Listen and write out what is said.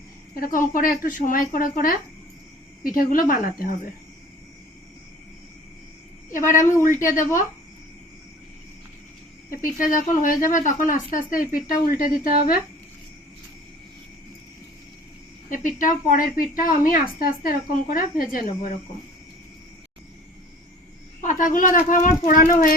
এরকম করে একটু সময় করে করে পিঠেগুলো বানাতে হবে। এবার আমি উল্টে দেব। এই পিঠটা যখন হয়ে যাবে তখন আস্তে আস্তে এই পিঠটা উল্টে দিতে হবে। এই পিঠটাও পরের পিঠটাও আমি আস্তে আস্তে এরকম করে ভেজে নেবো। এরকম পাতাগুলো দেখো আমার পোড়ানো হয়ে।